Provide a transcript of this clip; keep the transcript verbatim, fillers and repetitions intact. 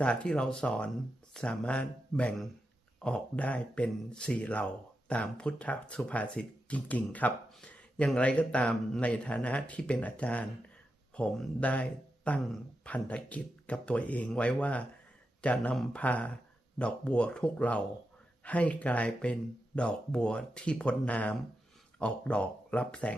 ศาสตร์ที่เราสอนสามารถแบ่งออกได้เป็นสี่เหล่าตามพุทธสุภาษิตจริงๆครับ อย่างไรก็ตามในฐานะที่เป็นอาจารย์ ผมได้ตั้งพันธกิจกับตัวเองไว้ว่า จะนำพาดอกบัวทุกเหล่าให้กลายเป็นดอกบัวที่พ้นน้ำ ออกดอกรับแสง